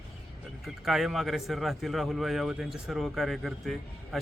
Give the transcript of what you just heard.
कायम अग्रेसर राहतील राहुल भैया व त्यांचे सर्व कार्यकर्ते.